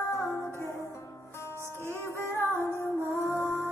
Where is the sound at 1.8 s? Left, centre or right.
Left.